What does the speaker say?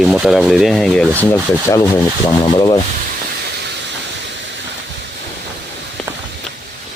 Motor આપણી રહે ગઈ એટલે સિંગલ ફેઝ ચાલુ હોય મિત્રો હમણાં, બરાબર.